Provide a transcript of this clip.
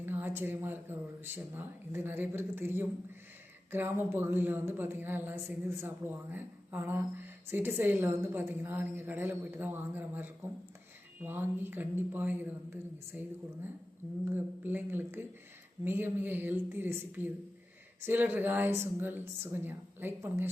ஆச்சரியமாக இருக்கிற ஒரு விஷயந்தான் இது. நிறைய பேருக்கு தெரியும். கிராம பகுதியில் வந்து பார்த்திங்கன்னா எல்லாம் செஞ்சு சாப்பிடுவாங்க. ஆனால் சிட்டி சைடில் வந்து பார்த்திங்கன்னா நீங்கள் கடையில் போய்ட்டு தான் வாங்குற மாதிரி இருக்கும். வாங்கி கண்டிப்பாக இதை வந்து நீங்கள் செய்து கொடுங்க. உங்கள் பிள்ளைங்களுக்கு மிக மிக ஹெல்த்தி ரெசிபி இது. சீலட்டர் காய்ஸ், உங்கள் சுகன்யா. லைக் பண்ணுங்கள்.